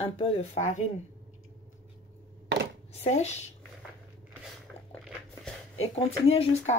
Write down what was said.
Un peu de farine sèche et continuez jusqu'à